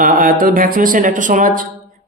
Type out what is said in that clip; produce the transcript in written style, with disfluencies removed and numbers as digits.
তো ভ্যাকসিনেশন একটা সমাজ।